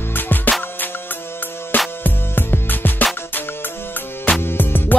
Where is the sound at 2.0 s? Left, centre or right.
Left.